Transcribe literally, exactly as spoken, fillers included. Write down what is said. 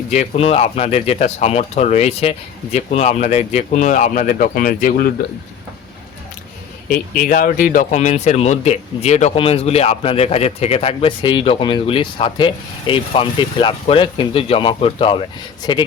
যে কোনো আপনাদের যেটা সামর্থ্য রয়েছে, যে কোনো আপনাদের যে কোনো আপনাদের ডকুমেন্টস যেগুলো, এই এগারোটি ডকুমেন্টসের মধ্যে যে ডকুমেন্টসগুলি আপনাদের কাছে থেকে থাকবে, সেই ডকুমেন্টসগুলির সাথে এই ফর্মটি ফিল আপ করে কিন্তু জমা করতে হবে। সেটি।